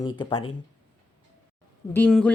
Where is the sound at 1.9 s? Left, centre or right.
Centre.